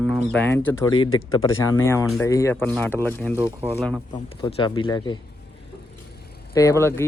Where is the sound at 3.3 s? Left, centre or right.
Centre.